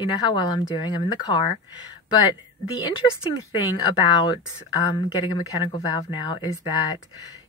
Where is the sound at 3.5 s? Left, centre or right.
Centre.